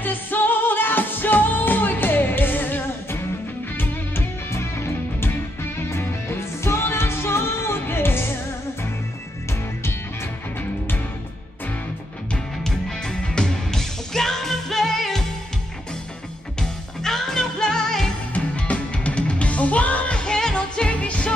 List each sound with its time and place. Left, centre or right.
0.0 s music: left
4.5 s music: left
12.6 s music: centre
16.5 s music: centre
18.3 s music: left